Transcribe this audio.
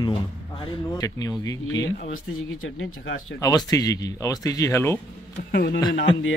नून। पहाड़ी नून। चटनी होगी। ये अवस्थी जी की चटनी, झकास चटनी। अवस्थी जी की। अवस्थी जी हेलो। उन्होंने नाम दिया।